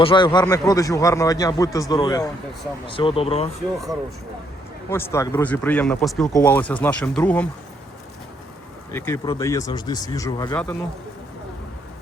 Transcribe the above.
Бажаю гарних продажів, гарного дня, будьте здорові. Я вам так само. Всього доброго. Всего хорошего. Ось так, друзі, приємно поспілкувалися з нашим другом, який продає завжди свіжу говядину.